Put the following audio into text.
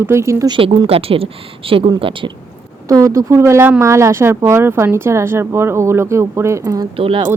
দুটোই কিন্তু সেগুন কাঠের, সেগুন কাঠের। তো দুপুরবেলা মাল আসার পর, ফার্নিচার আসার পর ওগুলোকে উপরে তোলা।